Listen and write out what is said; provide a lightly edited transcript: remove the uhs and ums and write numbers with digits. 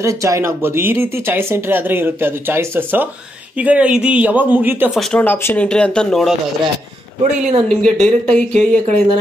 Join ಆಗ್ಬೋದು. ಈ ರೀತಿ ಚಾಯ್ಸ್ ಎಂಟ್ರಿ ಆದ್ರೆ ಇರುತ್ತೆ ಅದು ಚಾಯ್ಸಸ್. ಈಗ ಇದು ಯಾವಾಗ ಮುಗಿಯುತ್ತೆ first round option entry ಅಂತ ನೋಡೋದಾದ್ರೆ ನೋಡಿ, ಇಲ್ಲಿ ನಾನು ನಿಮಗೆ ಡೈರೆಕ್ಟ್ ಆಗಿ KEA ಕಡೆಯಿಂದ.